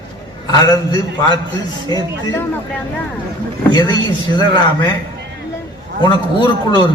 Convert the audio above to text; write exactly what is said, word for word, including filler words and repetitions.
அளந்து பார்த்து சேர்த்து எதையும் சிதறாம உனக்கு ஊருக்குள்ள ஒரு.